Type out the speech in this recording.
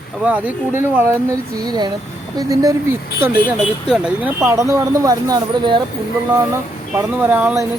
അപ്പോൾ അതിൽ കൂടുതൽ വളരുന്നൊരു ചീരയാണ്. അപ്പോൾ ഇതിന്റെ ഒരു വിത്തുണ്ട്, ഇതുണ്ട് വിത്ത് കണ്ടോ, ഇങ്ങനെ പടർന്ന് പടർന്ന് വരുന്നതാണ്. ഇവിടെ വേറെ പുല്ലുള്ളതാണ്, പടർന്ന് വരാനുള്ള ഇതിന്.